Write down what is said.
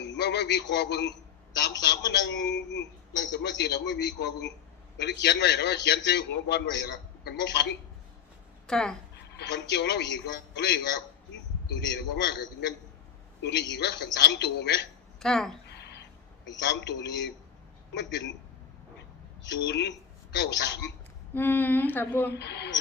มาวิเคราะห์เบิ่ง 33 มานั่งสมาธิแล้วมาวิเคราะห์เบิ่ง ก็เลยเขียนไว้แล้วว่าเขียนใส่หัวบอลไว้ละ มันบ่ฝัน ค่ะ ฝันเกี่ยวเราอีกว่า เลยว่า ตัวนี้บ่มาก็สิแม่นตัวนี้อีกแล้ว คันสามตัวแหม ค่ะ คันสามตัวนี้มันเป็น 093 ค่ะปู่